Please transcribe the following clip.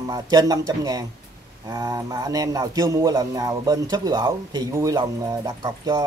Mà trên 500 ngàn mà anh em nào chưa mua lần nào bên shop Quý Bảo thì vui lòng đặt cọc cho.